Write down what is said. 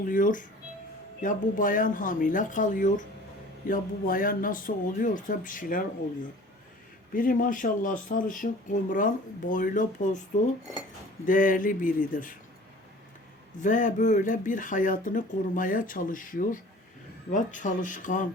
Oluyor. Ya bu bayan hamile kalıyor ya bu bayan nasıl oluyorsa bir şeyler oluyor. Biri maşallah sarışın, kumral, boylu, postu, değerli biridir. Ve böyle bir hayatını kurmaya çalışıyor ve çalışkan.